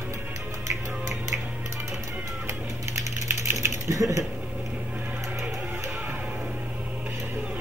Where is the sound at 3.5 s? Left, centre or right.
Right.